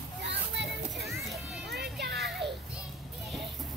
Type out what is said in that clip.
Don't let him touch it. Or die.